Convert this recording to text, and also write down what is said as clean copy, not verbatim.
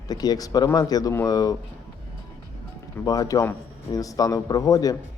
Такий експеримент, я думаю, багатьом він стане в пригоді.